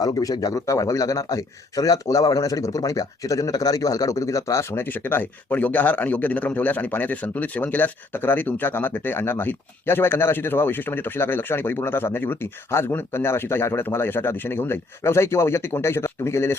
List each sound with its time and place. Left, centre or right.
0.0 s a man's voice: left
0.7 s a man's voice: left
4.9 s a man's voice: left